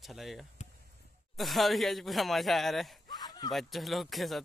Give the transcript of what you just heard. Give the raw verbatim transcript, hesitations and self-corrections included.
अच्छा लगेगा। तो अभी गाइस पूरा मजा आ रहा है बच्चों लोग के साथ।